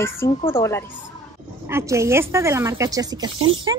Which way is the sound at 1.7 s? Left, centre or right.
Centre.